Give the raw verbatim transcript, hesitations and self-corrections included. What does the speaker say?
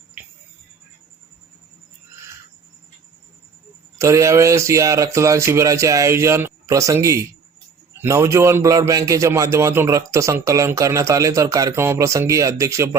तर यावेळेस या रक्तदान शिबिराचे आयोजन प्रसंगी नवजीवन ब्लड बँकेच्या माध्यमातून रक्त संकलन करण्यात आले. तर कार्यक्रमाप्रसंगी अध्यक्ष.